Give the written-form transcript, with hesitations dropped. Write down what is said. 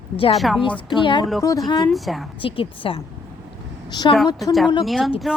যা বিষক্রিয়ার প্রধান চিকিৎসা। সমর্থনমূলক চিকিৎসা।